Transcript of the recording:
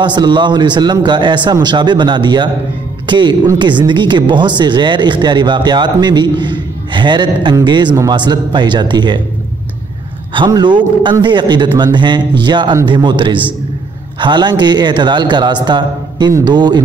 सल्लल्लाहु अलैहि वसल्लम का ऐसा मुशाबे बना दिया कि उनकी ज़िंदगी के बहुत से गैर इख्तियारी वाक़यात में भी हैरत अंगेज़ मुमासलत पाई जाती है। हम लोग अंधे अक़ीदतमंद हैं या अंधे मोतरिज़, हालांकि एतदाल का रास्ता इन दो।